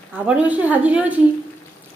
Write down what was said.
আবারও এসে হাজির হয়েছি।